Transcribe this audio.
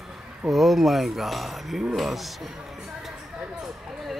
Oh my God, you are so cute.